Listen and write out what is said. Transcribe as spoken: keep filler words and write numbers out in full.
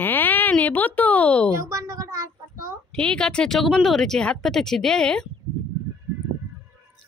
হ্যাঁ নেবো তো। চোখ বন্ধ করে হাত পাতো। ঠিক আছে, চোখ বন্ধ করেছি, হাত পেতেছি, দে।